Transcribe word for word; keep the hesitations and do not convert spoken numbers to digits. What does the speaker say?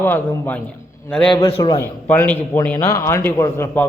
ஆகாதும்பாங்க. நிறையா பேர் சொல்லுவாங்க, பழனிக்கு போனீங்கன்னா ஆண்டி குளத்தில் பார்க்க.